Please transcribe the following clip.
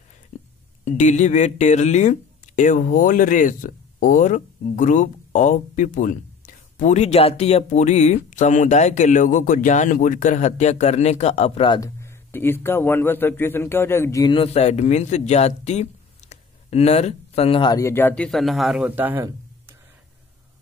Deliberately a whole race or group of people, पूरी जाति या पूरी समुदाय के लोगों को जानबूझकर हत्या करने का अपराध। तो इसका one word substitution क्या हो जाएगा? जीनोसाइड मीन्स जाति नर संहार या जाति संहार होता है।